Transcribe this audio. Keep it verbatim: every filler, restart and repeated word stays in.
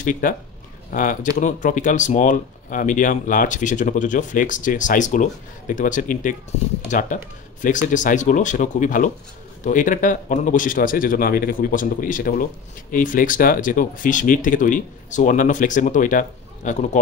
ফিডটা যে কোনো tropical small, medium, large ফিশের জন্য প্রযোজ্য। ফ্লেক্স যে সাইজগুলো দেখতে পাচ্ছেন, ইনটেক জারটা ফ্লেক্সের যে সাইজগুলো সেটাও খুবই ভালো। তো এটার একটা অনন্য বৈশিষ্ট্য আছে যে জন্য আমি এটাকে খুবই পছন্দ করি, সেটা হলো এই ফ্লেক্সটা যেহেতু ফিশ মিট থেকে তৈরি, সো অন্যান্য ফ্লেক্সের মতো এটা কোনো।